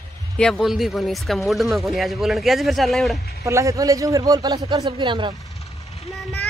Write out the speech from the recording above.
या बोल दी कोनी, इसका मूड में कोनी आज बोलण की। आज फिर चलना ही उड़ा परला खेत में ले जाऊं, फिर बोल पहला से कर सबकी राम राम।